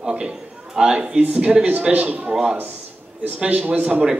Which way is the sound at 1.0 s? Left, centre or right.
Right.